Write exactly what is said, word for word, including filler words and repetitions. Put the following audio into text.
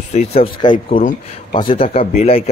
অবশ্যই সাবস্ক্রাইব করুন, পাশে থাকা বেল আইকন।